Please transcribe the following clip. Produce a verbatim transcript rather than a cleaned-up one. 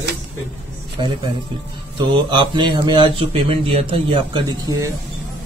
पहले पहले फिर तो आपने हमें आज जो पेमेंट दिया था, ये आपका देखिए।